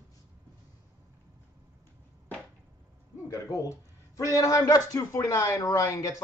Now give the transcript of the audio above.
Ooh, got a gold. For the Anaheim Ducks, 249, Ryan Getzlaf.